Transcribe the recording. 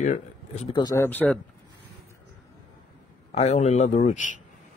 Here is because I have said I only love the roots.